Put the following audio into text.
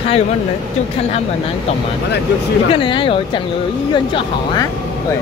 他有没有能就看他们啊，你懂吗？那你就去吧。你跟人家有讲有意愿就好啊，对。